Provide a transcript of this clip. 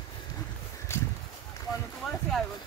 Cuando tú vas a decir algo,